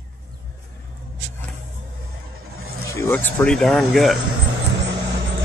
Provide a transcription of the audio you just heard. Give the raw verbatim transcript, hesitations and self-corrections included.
She looks pretty darn good.